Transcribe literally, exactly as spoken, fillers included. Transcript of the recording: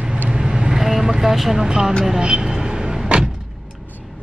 Ay, magkasya ng camera.